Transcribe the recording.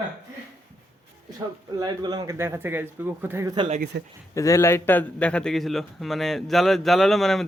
সব লাইটগুলো আমাকে দেখাচ্ছে গাইজ, পিকু কোথায় কোথায় লাগিয়েছে। এই যে লাইটটা দেখাতে গেছিলো, মানে জ্বালালো, মানে আমি।